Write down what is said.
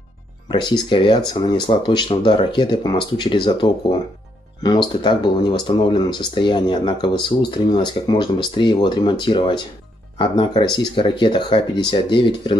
Российская авиация нанесла точный удар ракеты по мосту через Затоку. Мост и так был в невосстановленном состоянии, однако ВСУ стремилась как можно быстрее его отремонтировать. Однако российская ракета Х-59 вернулась.